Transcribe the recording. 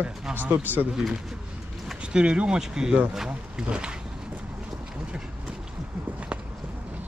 Ага. 150 гривен. Четыре рюмочки. Да. Это, да? Да. Хочешь?